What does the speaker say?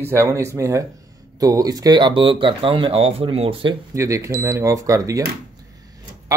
7 इसमें है। तो इसके अब करता हूँ मैं ऑफ रिमोट से। ये देखें मैंने ऑफ कर दिया।